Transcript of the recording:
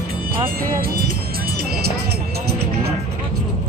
Ah, sí, ¿verdad?